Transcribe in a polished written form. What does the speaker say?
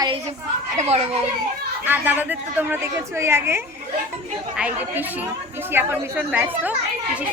আর এই যে একটা বড় বৌদি, আর দাদাদের তো তোমরা দেখেছো এই আগে। আর এই যে পিসি, পিসি এখন ভীষণ ব্যস্ত, পিসি।